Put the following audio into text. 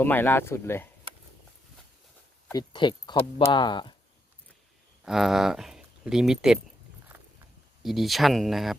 ตัวใหม่ล่าสุดเลย Fishtek Cobra Limited Edition นะครับ